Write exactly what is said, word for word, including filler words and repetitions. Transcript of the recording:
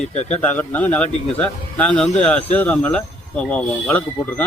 கேட்டு அகட்டினாங்க, அகட்டிக்கங்க சார். நாங்கள் வந்து சேதுராம் மேலே வழக்கு போட்டிருக்கோம்.